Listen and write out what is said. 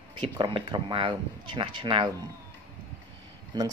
ភាពក្រមិចក្រមើមឆ្នះឆ្នើមនិង។